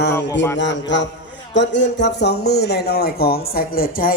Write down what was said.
ทีมงานครับ ก่อนอื่นครับสองมือน้อยๆของแซกเลิศชัย